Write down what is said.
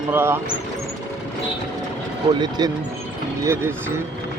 আমরা পলিথিন দিয়ে দিচ্ছি।